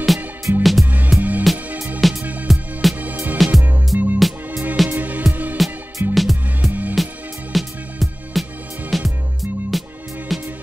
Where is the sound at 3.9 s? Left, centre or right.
Right.